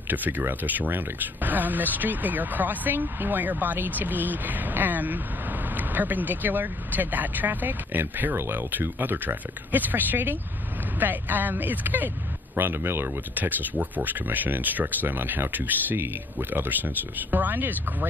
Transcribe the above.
To figure out their surroundings. On the street that you're crossing, you want your body to be perpendicular to that traffic. And parallel to other traffic. It's frustrating, but it's good. Rhonda Miller with the Texas Workforce Commission instructs them on how to see with other senses. Rhonda is great.